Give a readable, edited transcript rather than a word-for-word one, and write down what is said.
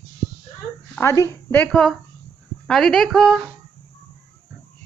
आदि देखो, आदि देखो।